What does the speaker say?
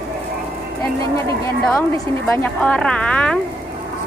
Neneknya digendong, di sini banyak orang.